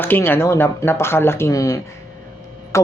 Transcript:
Napakalaking.